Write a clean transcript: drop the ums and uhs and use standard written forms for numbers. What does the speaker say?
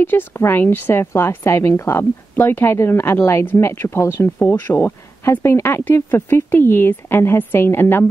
Prestigious Grange Surf Life Saving Club, located on Adelaide's metropolitan foreshore, has been active for 50 years and has seen a number